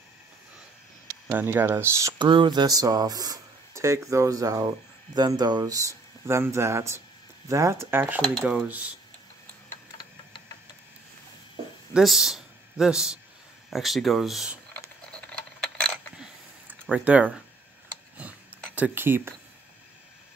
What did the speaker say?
Then you got to screw this off, take those out, then those, then that. That actually goes, this actually goes right there to keep.